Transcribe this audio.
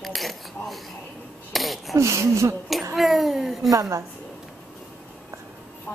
Mama.